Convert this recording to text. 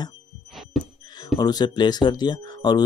और उसे प्लेस कर दिया। और।